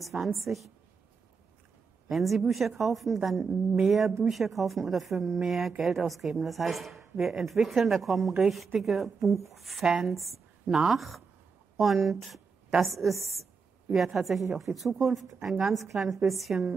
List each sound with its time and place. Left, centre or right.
0.0 s speech: centre
2.0 s a woman's voice: centre